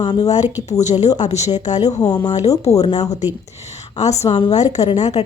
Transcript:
స్వామివారికి పూజలు, అభిషేకాలు, హోమాలు, పూర్ణాహుతి. ఆ స్వామివారి కరుణా.